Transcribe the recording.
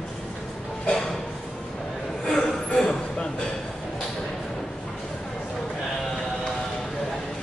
Stun.